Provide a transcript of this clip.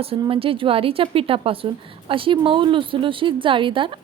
म्हणजे ज्वारीच्या पिठापासून अशी मऊ लुसलुशीत जाळीदार.